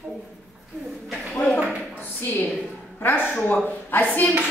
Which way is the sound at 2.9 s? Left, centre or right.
Left.